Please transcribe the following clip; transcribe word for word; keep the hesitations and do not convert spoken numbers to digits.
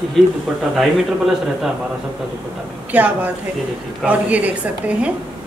ही दुपट्टा ढाई metre plus रहता है हमारा सबका दुपट्टा में। क्या बात है। ये देखिए, और ये देख सकते हैं।